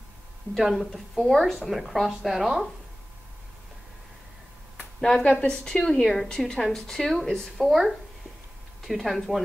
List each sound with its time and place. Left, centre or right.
0.6 s a woman's voice: centre
5.0 s a woman's voice: centre